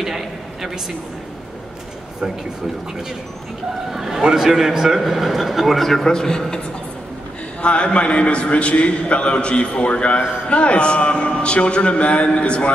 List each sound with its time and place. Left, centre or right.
0.0 s a sound: centre
3.9 s a man's voice: centre
5.0 s a man's voice: centre
6.0 s a man's voice: left
7.6 s a man's voice: left